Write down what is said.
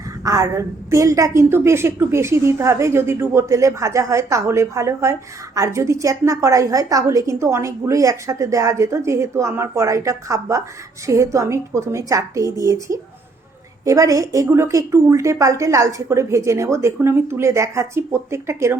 আর তেলটা কিন্তু বেশ একটু বেশি দিতে হবে, যদি ডুবো তেলে ভাজা হয় তাহলে ভালো হয়, আর যদি চেতনা কড়াই হয় তাহলে কিন্তু অনেকগুলোই একসাথে দেওয়া যেত। যেহেতু আমার কড়াইটা খাব্বা সেহেতু আমি প্রথমে চারটেই দিয়েছি। এবারে এগুলোকে একটু উল্টে পাল্টে লালচে করে ভেজে নেব। দেখুন আমি তুলে দেখাচ্ছি প্রত্যেকটা কেরম।